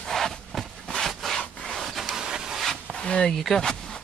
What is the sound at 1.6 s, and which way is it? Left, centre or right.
Rub, centre.